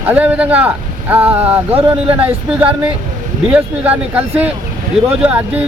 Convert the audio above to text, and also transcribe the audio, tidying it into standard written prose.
అదేవిధంగా గౌరవనీయులైన ఎస్పీ గారిని, డిఎస్పీ గారిని కలిసి ఈరోజు అర్జీ.